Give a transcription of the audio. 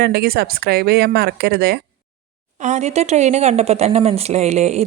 ഉണ്ടെങ്കിൽ സബ്സ്ക്രൈബ് ചെയ്യാൻ മറക്കരുതേ. ആദ്യത്തെ ട്രെയിൻ കണ്ടപ്പോൾ തന്നെ മനസ്സിലായില്ലേ,